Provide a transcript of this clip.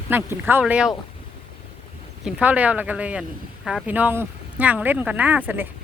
นั่งกินข้าวแล้ว กินข้าวแล้วแล้วก็เลยพาพี่น้องย่างเล่นกันหน้าสนิ